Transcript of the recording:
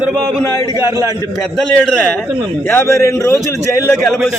చంద్రబాబు నాయుడు గారు లాంటి పెద్ద లీడరే 52 రోజులు జైల్లోకి వెళ్ళబోసి.